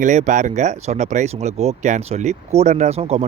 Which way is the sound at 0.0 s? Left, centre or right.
Right.